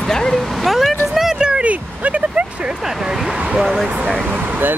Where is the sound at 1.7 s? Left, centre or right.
Right.